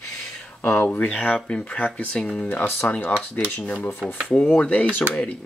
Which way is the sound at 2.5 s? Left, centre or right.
Left.